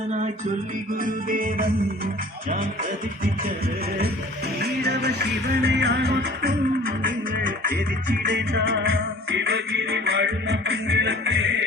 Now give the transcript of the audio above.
ചൊല്ലി ഗുരുദേവൻ ഞാൻ പ്രതിഷ്ഠിച്ചത് ഈഴവ ശിവനെയാണൊട്ടും നിങ്ങൾ ത്യജിച്ചിടേണ്ട. ശിവഗിരി വാഴുന്ന പൊൻവിളക്കേ.